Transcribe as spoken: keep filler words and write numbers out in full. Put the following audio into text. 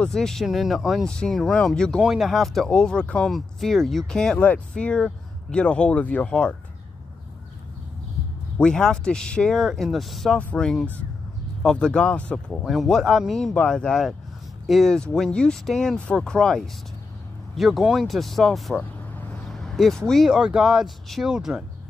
Position in the unseen realm. You're going to have to overcome fear. You can't let fear get a hold of your heart. We have to share in the sufferings of the gospel. And what I mean by that is when you stand for Christ, you're going to suffer. If we are God's children,